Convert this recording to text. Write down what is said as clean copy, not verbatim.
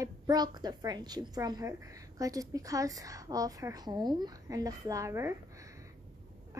Broke the friendship from her, just because of her home and the flower.